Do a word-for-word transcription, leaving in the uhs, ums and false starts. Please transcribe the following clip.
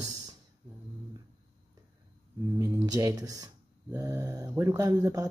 Um, meningitis. The, when you come to the.